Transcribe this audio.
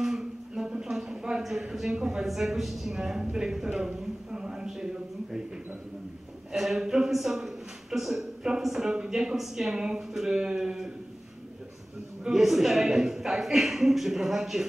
Na początku bardzo podziękować za gościnę dyrektorowi, panu Andrzejowi, Hej, hej, bardzo nam miło. Profesorowi Diakowskiemu, który był Jesteś tutaj. Tak. Przyprowadźcie.